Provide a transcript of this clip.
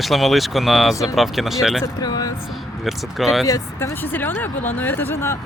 Нашла малышку на заправке на Шелле. Дверцы открываются. Дверцы открываются. Капец. Там еще зеленая была, но это же на.